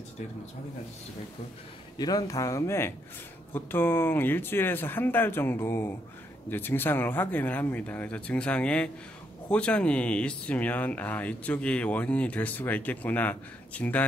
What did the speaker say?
되는 것을 확인하실 수가 있고, 이런 다음에 보통 일주일에서 한 달 정도 이제 증상을 확인을 합니다. 그래서 증상에 호전이 있으면 아, 이쪽이 원인이 될 수가 있겠구나 진단.